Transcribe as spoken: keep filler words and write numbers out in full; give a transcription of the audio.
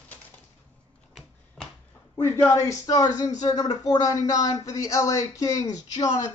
We've got a Stars insert number to four ninety-nine for the L A Kings, Jonathan.